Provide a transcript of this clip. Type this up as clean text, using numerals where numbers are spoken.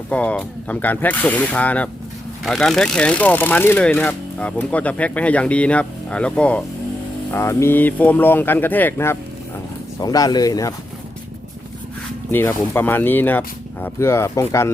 ก็ทำการแพ็คส่งลูกค้านะครับ การแพ็คแผงก็ประมาณนี้เลยนะครับผมก็จะแพ็คไปให้อย่างดีนะครับแล้วก็ มีโฟมรองกันกระแทกนะครับ สองด้านเลยนะครับ นี่นะผมประมาณนี้นะครับเพื่อป้องกัน